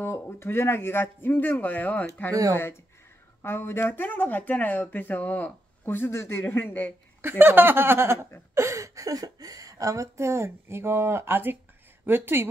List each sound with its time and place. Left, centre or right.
0.0 s speech: left
3.4 s speech: left
7.2 s speech: right
8.5 s a woman's voice: right